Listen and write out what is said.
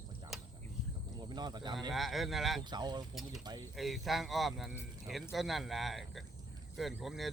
ประจำนะครับผมก็ไปนอนประจำเลย นั่นละเออนั่นละ ทุกเสาร์ผมจะไป ไอ้สร้างอ้อมนั่นเห็นต้นนั่นละเกินผมเนี่ย